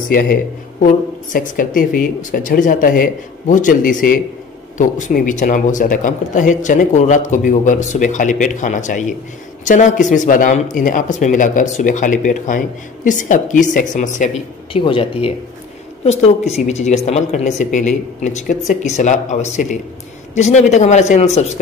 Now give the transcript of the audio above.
है और सेक्स करते हुए उसका झड़ जाता है बहुत जल्दी से, तो उसमें भी चना बहुत ज़्यादा काम करता है। चने को रात को भिगोकर सुबह खाली पेट खाना चाहिए। चना, किशमिश, बादाम इन्हें आपस में मिलाकर सुबह खाली पेट खाएं, जिससे आपकी सेक्स समस्या भी ठीक हो जाती है। दोस्तों, किसी भी चीज़ का इस्तेमाल करने से पहले अपने चिकित्सक की सलाह अवश्य लें। जिसने अभी तक हमारा चैनल सब्सक्राइब